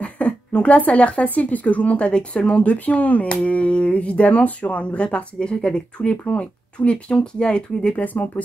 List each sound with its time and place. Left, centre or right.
0.0 s speech: left
8.0 s speech: left